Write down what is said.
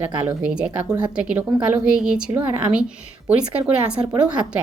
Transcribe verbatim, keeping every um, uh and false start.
কালো হয়ে যায়। কাকুর হাতটা কীরকম কালো হয়ে গিয়েছিল, আর আমি পরিষ্কার করে আসার পরেও হাতটা।